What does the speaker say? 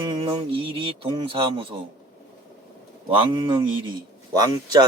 왕릉 1위 동사무소. 왕릉 1위. 왕자.